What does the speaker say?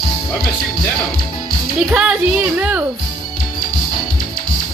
Why am I shooting down? Because you need to move.